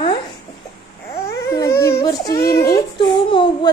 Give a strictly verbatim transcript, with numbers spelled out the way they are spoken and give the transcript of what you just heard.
Lagi bersihin itu, mau buat.